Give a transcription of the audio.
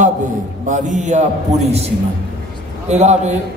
Ave María Purísima. El ave.